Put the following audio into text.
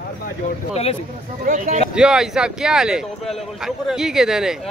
جی حاجی صاحب، کیا حال ہے؟ کی کہندے نے؟